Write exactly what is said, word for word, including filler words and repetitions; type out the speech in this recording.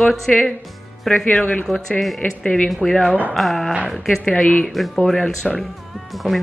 Coche, prefiero que el coche esté bien cuidado a que esté ahí el pobre al sol comiendo.